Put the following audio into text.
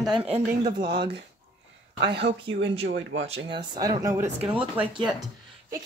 And I'm ending the vlog. I hope you enjoyed watching us. I don't know what it's gonna look like yet.